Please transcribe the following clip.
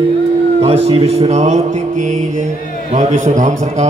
काशी विश्वनाथ की जय, बागेश्वर धाम सरकार।